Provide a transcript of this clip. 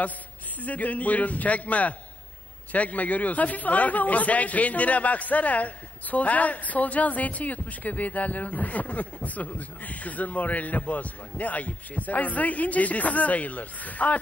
Size döneyim. Buyurun çekme. Çekme, görüyorsun. Bırak. Hafif ayva olabilir. Sen kendine baksana. Solucan, solucan zeytin yutmuş göbeği derler ona. Kızın moralini bozma. Ne ayıp şey. Sen Ay, onun dedesi incecik kızı. sayılırsın.